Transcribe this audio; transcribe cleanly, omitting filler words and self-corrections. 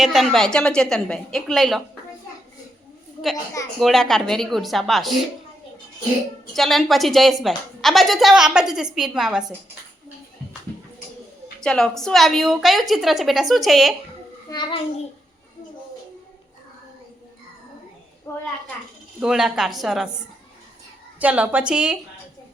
ચેતનભાઈ, ચલો ચેતનભાઈ, એક લઈ લો. ગોળાકાર, વેરી ગુડ, શાબાશ. ચલો, અને પછી જયેશભાઈ, આ બાજુ આવો, આ બાજુથી સ્પીડમાં આવશે. ચલો, શું આવ્યું? કયું ચિત્ર છે બેટા? શું છે એ? નારંગી. ગોળાકાર. ગોળાકાર, સરસ. ચલો, પછી.